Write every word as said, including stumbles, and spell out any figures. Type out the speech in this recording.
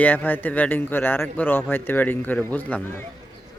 F আইতে batting করে, আরেকবার অফ আইতে ব্যাটিং করে, বুঝলাম না।